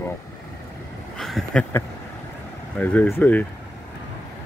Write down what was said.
Bom. Mas é isso aí.